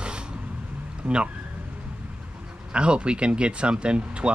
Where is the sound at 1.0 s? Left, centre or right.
Right.